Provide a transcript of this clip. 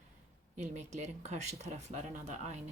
İlmeklerin karşı taraflarına da aynı.